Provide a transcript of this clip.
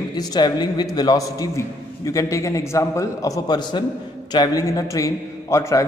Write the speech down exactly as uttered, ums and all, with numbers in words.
Is traveling with velocity v. You can take an example of a person traveling in a train or traveling.